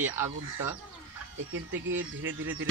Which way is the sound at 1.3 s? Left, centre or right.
Right.